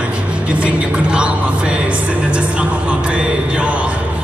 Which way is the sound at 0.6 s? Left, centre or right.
Centre.